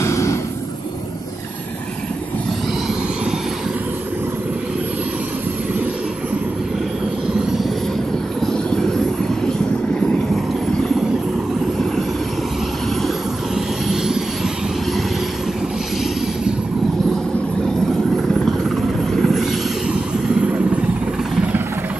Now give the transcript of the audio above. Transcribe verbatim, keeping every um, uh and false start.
(no speech)